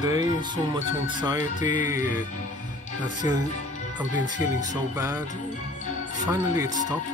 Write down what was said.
Day, so much anxiety. I've been feeling so bad. Finally it stopped.